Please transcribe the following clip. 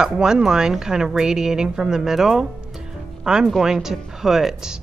One line kind of radiating from the middle, I'm going to put